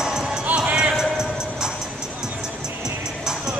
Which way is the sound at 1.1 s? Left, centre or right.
Centre.